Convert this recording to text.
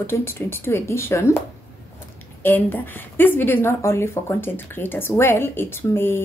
2022 edition. And this video is not only for content creators. Well, it may